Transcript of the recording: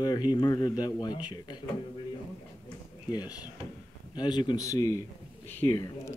Where he murdered that white chick. Yes. As you can see here.